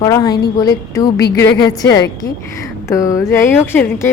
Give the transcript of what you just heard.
করা হয়নি বলে একটু বিগড়ে গেছে আর কি। তো যাই হোক, সেদিনকে।